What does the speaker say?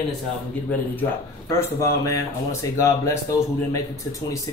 This album, get ready to drop. First of all, man, I want to say God bless those who didn't make it to 26.